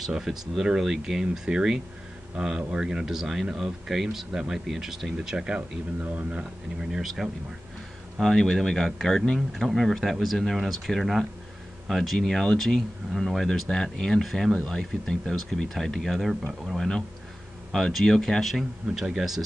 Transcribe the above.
So if it's literally game theory or design of games, that might be interesting to check out, even though I'm not anywhere near a scout anymore. Anyway, then we got gardening. I don't remember if that was in there when I was a kid or not. Genealogy. I don't know why there's that and family life. You'd think those could be tied together, but what do I know? Geocaching, which I guess is